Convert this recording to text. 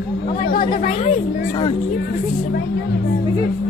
Oh my god, the reindeer is moving. The reindeer.